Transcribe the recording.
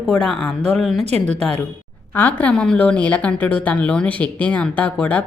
కూడా ఆందోళన చెందుతారు. ఆ క్రమంలో నీలకంఠుడు తనలోని శక్తిని అంతా కూడా.